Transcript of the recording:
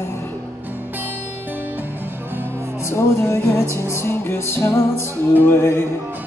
走得越近，心越像刺猬。